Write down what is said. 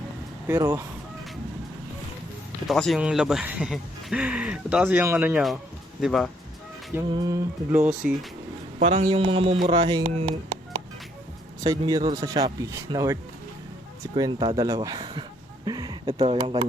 Pero ito kasi yung laban. Ito kasi yung ano niya, oh, 'di ba? Yung glossy. Parang yung mga mumurahing side mirror sa Shopee na worth 50 dalawa. Ito yung kanya.